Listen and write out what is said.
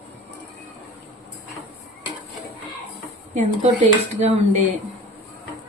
ఎంతో టేస్ట్గా ఉండే.